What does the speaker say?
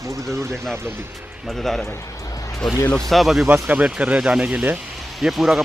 Movie ज़रूर देखना आप लोग भी, मज़ेदार है भाई। और ये लोग सब अभी बस का वेट कर रहे हैं जाने के लिए। ये पूरा का।